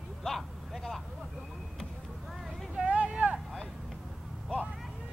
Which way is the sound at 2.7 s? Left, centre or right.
Right.